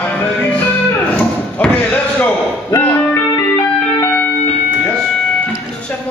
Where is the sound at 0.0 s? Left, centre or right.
Left.